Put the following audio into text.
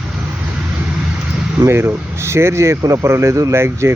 మీరు షేర్ చేయకుండా పర్వాలేదు, లైక్.